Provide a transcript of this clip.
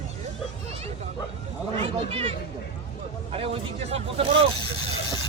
আরে ওই দিক দিয়ে সব বসে পড়ো।